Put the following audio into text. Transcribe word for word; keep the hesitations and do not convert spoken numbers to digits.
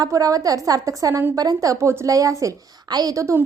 हा पुरावा तर सार्थक सरांपर्यंत पोहोचलाही असेल. आई, तो तुमच्या.